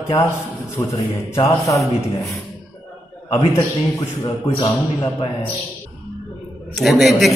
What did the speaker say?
क्या सोच रही है? 4 साल बीत गए हैं, अभी तक नहीं कुछ कोई कानून नहीं ला पाए हैं। नहीं।